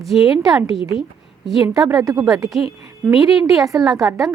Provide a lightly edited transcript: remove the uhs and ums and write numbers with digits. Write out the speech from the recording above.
ఏంటంటే ఇది? ఎంత బ్రతుకు బతికి మీరేంటి అసలు నాకు అర్థం.